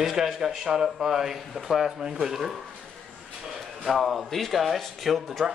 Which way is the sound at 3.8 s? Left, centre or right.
Centre.